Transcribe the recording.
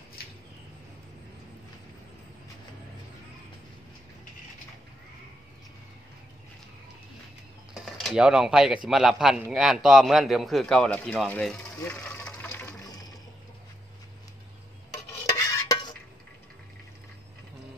เดี๋ยวน้องไผ่ก็สิมารับพันงานต่อเหมือนเดิมคือเก่าล่ะพี่น้องเลย